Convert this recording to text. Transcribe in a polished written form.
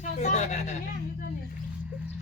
ข้าวเช้ายังมีแห้งอยู่ตัวนี้